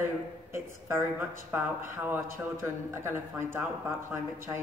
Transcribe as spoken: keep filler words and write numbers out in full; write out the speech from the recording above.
It's very much about how our children are going to find out about climate change.